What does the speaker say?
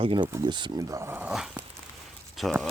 확인해 보겠습니다. 자.